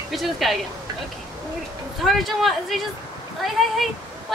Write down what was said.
Reach to the sky again. Okay. As hard as you want. As just, hey, hey, hey.